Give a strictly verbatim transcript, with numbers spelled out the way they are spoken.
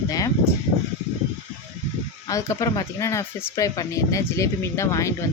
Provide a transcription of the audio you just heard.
அதுக்கப்புறம் பார்த்திங்கன்னா நான் ஃபிஷ் ஃப்ரை பண்ணியிருந்தேன். ஜிலேபி மீன் தான் வாங்கிட்டு வந்தேன்.